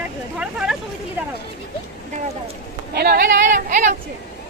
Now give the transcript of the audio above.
ধরো ধরো, ছবি তুলি, দাঁড়াও দাঁড়াও দাঁড়াও। এই নাও, এই নাও, এই নাও, এই নাও।